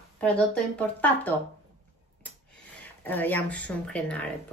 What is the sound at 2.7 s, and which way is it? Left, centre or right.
Speech, centre.